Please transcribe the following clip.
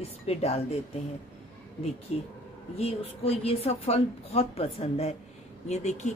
इस पे डाल देते हैं। देखिए ये उसको ये सब फल बहुत पसंद है। ये देखिए।